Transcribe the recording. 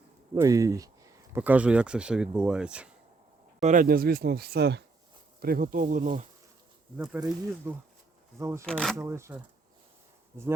Ну і покажу, як це все відбувається. Попередньо, звісно, все приготовлено для переїзду. Залишається лише зняти.